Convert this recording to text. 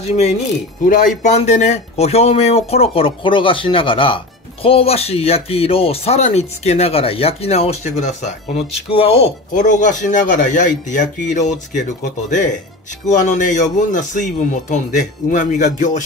じめにフライパンでね、こう表面をコロコロ転がしながら、香ばしい焼き色をさらにつけながら焼き直してください。このちくわを転がしながら焼いて焼き色をつけることで、ちくわのね、余分な水分も飛んで旨味が凝